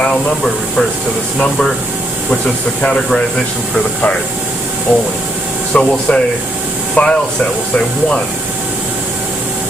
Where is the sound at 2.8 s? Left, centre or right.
Centre.